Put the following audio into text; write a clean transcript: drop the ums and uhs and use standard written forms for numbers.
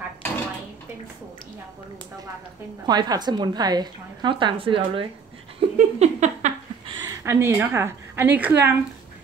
ผัดหอยเป็นสูตรอีหยังบ่รู้แต่ว่าก็เป็นแบบ หอยผัดสมุนไพรเฮาตั้งชื่อเอาเลย อันนี้เนาะค่ะ อันนี้เครื่อง